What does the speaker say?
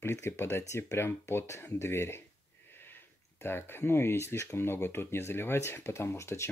Плиткой подойти прям под дверь. Так, ну и слишком много тут не заливать, потому что чем